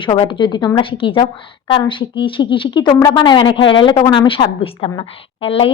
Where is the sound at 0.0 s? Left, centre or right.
Left.